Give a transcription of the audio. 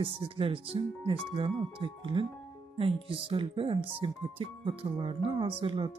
Sizler için Neslihan Atagül'ün en güzel ve en sempatik fotolarını hazırladım.